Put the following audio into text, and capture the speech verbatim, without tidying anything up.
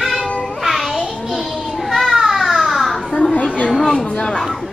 身體健康。身體健康咁樣啦。